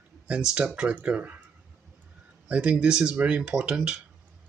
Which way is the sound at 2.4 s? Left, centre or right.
Right.